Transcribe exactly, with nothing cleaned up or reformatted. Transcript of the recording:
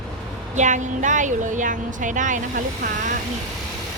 ยางยังได้อยู่เลยยางใช้ได้นะคะ ลูกค้านี่